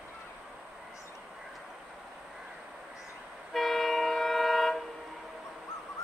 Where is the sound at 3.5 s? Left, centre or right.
Centre.